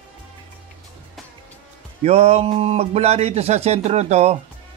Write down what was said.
Yung magmula rito sa sentro na to,